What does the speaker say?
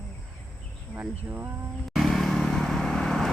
วันสวย